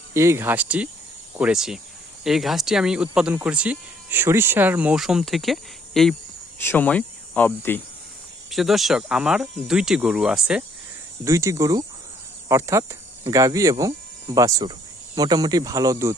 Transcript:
এই ঘাসটি করেছি। এই ঘাসটি আমি উৎপাদন করেছি সরিষার মৌসুম থেকে এই সময় অবধি। প্রিয় দর্শক, আমার দুইটি গরু আছে, দুইটি গরু অর্থাৎ গাভী এবং বাছুর, মোটামুটি ভালো দুধ।